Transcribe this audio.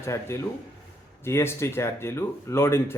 ఛార్జీలు, జిఎస్టీ ఛార్జీలు, లోడింగ్.